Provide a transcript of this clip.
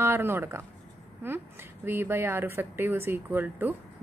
R എന്ന് കൊടുക്കാം. V by R effective is equal to